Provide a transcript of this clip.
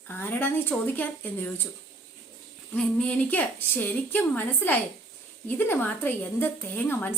ആരടാ നീ ചോദിക്കാൻ എന്ന് ചോദിച്ചു. നിന്നെ എനിക്ക് ശരിക്കും മനസ്സിലായി. ഇതിന് മാത്രം എന്ത് തേങ്ങ.